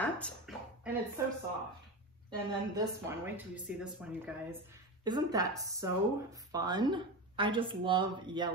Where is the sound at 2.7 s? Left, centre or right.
Centre.